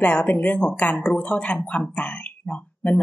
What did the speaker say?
แปลว่าเป็นเรื่องของการรู้เท่าทันความตายเนาะมันเหมื